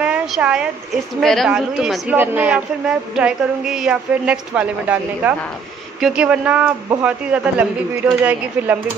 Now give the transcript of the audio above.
मैं शायद इसमें डालूँ इस ब्लॉग में, या फिर मैं ट्राई करूँगी या फिर नेक्स्ट वाले में डालने का, क्योंकि वरना बहुत ही ज़्यादा लंबी वीडियो हो जाएगी, फिर लंबी।